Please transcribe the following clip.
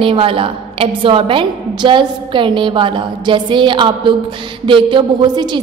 वाला, एब्जॉर्बेंट जज्ब करने वाला। जैसे आप लोग देखते हो बहुत सी चीज़ें।